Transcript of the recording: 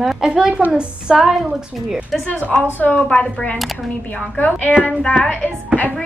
I feel like from the side it looks weird. This is also by the brand Tony Bianco, and that is everything.